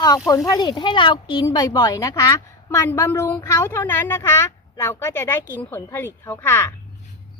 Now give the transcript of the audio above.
ออกผลผลิตให้เรากินบ่อยๆนะคะ มันบำรุงเขาเท่านั้นนะคะ เราก็จะได้กินผลผลิตเขาค่ะ